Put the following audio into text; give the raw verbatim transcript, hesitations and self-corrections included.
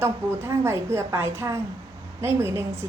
ต้องปูทางไว้เพื่อปลายทาง ในมื้อหนึ่งสิ